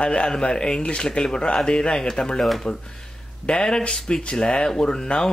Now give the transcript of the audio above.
அது அந்த மாதிரி இங்கிலீஷில் கேள்விப்படுறோம், அதே தான் எங்கள் தமிழில் வரப்போகுது. டைரக்ட் ஸ்பீச்சில் ஒரு.